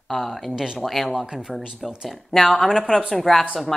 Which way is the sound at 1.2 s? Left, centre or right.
Right.